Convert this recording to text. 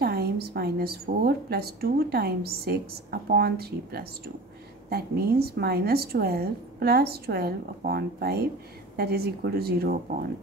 Times minus 4 plus 2 times 6 upon 3 plus 2. That means minus 12 plus 12 upon 5, that is equal to 0 upon.